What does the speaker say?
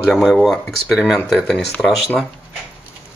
Для моего эксперимента это не страшно.